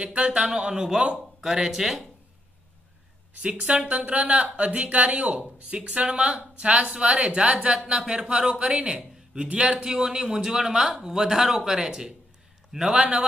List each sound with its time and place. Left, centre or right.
0.0 s a woman's voice: right; by 2.0 s centre
3.3 s a woman's voice: right
3.9 s a woman's voice: right; by 12.1 s centre
12.9 s speech: right